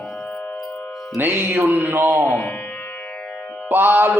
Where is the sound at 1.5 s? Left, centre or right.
Right.